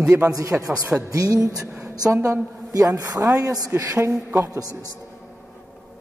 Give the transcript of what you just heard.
Indem man sich etwas verdient, sondern die ein freies Geschenk Gottes ist.